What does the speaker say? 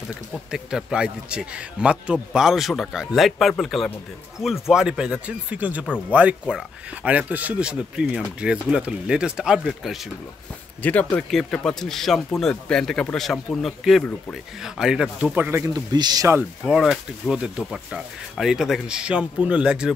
আপনাদেরকে প্রত্যেকটা প্রাইস দিচ্ছে মাত্র 1200 টাকায়। Light purple colour মধ্যে ফুল বডি পেয়ে যাচ্ছেন, সিকোয়েন্সের উপর ওয়ার্ক করা। আর এত সুন্দর সুন্দর প্রিমিয়াম ড্রেসগুলো, এত লেটেস্ট আপডেট কালেকশনগুলো, যেটা আপনারা কেপটা পাচ্ছেন সম্পূর্ণ প্যান্টের কাপড়টা সম্পূর্ণ কেপের উপরে। আর এটা দোপাট্টাটা কিন্তু বিশাল বড় একটা গ্রোথের দোপাট্টা। আর এটা দেখেন সম্পূর্ণ লাক্সারি।